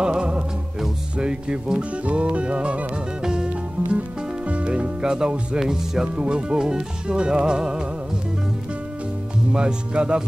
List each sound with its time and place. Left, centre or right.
0.0 s music: centre
1.1 s speech: centre
4.5 s music: right
5.6 s speech: centre
9.5 s speech: centre